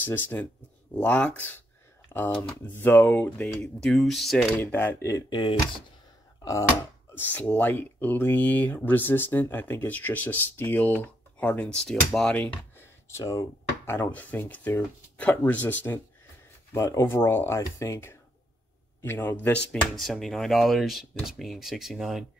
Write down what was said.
Resistant locks, though they do say that it is slightly resistant. I think it's just a steel, hardened steel body, so I don't think they're cut resistant. But overall, I think, this being $79, this being $69.